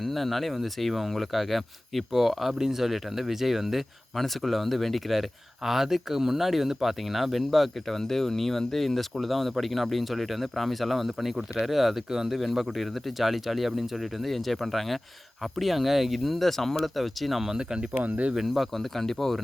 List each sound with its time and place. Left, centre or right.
0.0 s speech: centre
12.1 s a man's voice: centre
12.4 s speech: centre
17.6 s speech: right
17.9 s speech: right
18.3 s speech: centre